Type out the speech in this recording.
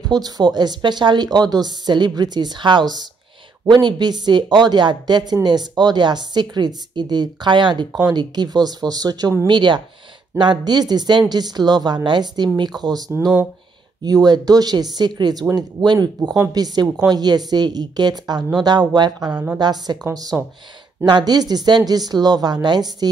Put for especially all those celebrities house when e be say all their dirtiness, all their secrets, e dey carry am dey come dey give us for social media. Na this the same Gistlover na still make us know Yul Edochie secret when we come be say we come hear say e get another wife and another second son. Na this the same Gistlover na still.